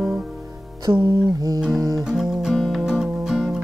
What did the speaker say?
तुम ही हो।